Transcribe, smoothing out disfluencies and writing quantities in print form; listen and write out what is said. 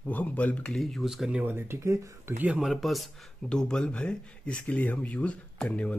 वो हम बल्ब के लिए यूज़ करने वाले हैं, ठीक है। तो ये हमारे पास दो बल्ब है, इसके लिए हम यूज़ करने वाले।